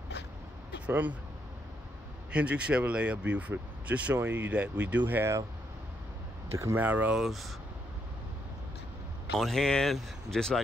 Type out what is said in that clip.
From Hendrick Chevrolet of Buford, just showing you that we do have the Camaros on hand, just like.